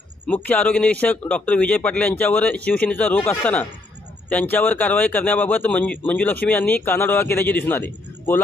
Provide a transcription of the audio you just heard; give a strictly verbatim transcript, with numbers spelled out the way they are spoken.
मुख्य आरोग्य निरीक्षक डॉक्टर विजय पाटील यांच्यावर शिवसेनेचा रोख असताना त्यांच्यावर कारवाई करण्याबाबत मंजू मंजुलक्ष्मी यांनी कानाडोळा केल्याचे दिसून आले. कोल्हापूर.